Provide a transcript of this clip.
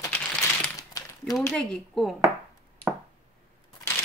요 색 있고.